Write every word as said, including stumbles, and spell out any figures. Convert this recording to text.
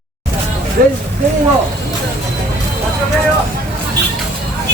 Sini ho.